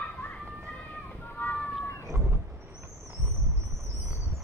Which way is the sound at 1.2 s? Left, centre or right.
Left.